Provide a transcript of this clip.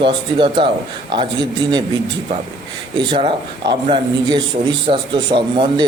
অস্থিরতাও আজকের দিনে বৃদ্ধি পাবে। এছাড়াও আপনার নিজের শরীর স্বাস্থ্য সম্বন্ধে।